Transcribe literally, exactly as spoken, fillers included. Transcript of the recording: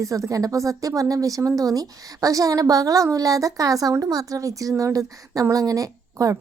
അത് കണ്ടപ്പോൾ സത്യം പറഞ്ഞാൽ വിഷമം തോന്നി. പക്ഷേ അങ്ങനെ ബഹളമൊന്നുമില്ലാതെ സൗണ്ട് മാത്രം വെച്ചിരുന്നതുകൊണ്ട് നമ്മളങ്ങനെ കുഴപ്പം.